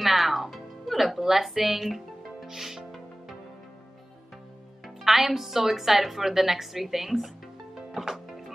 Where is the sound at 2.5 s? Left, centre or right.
Centre.